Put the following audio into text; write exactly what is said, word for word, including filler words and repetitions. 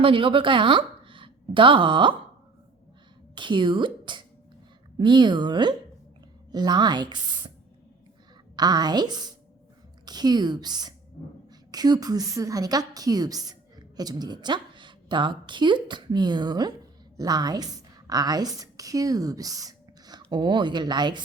한번 읽어볼까요? The cute mule likes ice cubes. Cubes 하니까 cubes 해주면 되겠죠? The cute mule likes ice cubes. 오, 이게 likes.